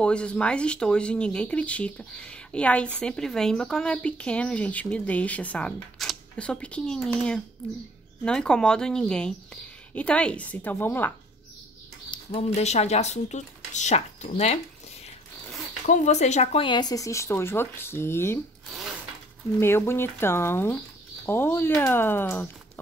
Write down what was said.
Coisas, mais estojos e ninguém critica. E aí sempre vem, meu canal é pequeno, gente, me deixa, sabe? Eu sou pequenininha, não incomodo ninguém. Então é isso, então vamos lá. Vamos deixar de assunto chato, né? Como vocês já conhecem esse estojo aqui, meu bonitão, olha!